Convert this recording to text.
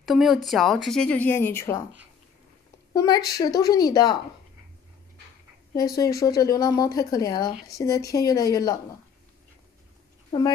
都没有嚼，直接就咽进去了。慢慢吃，都是你的。哎，所以说这流浪猫太可怜了，现在天越来越冷了，慢慢。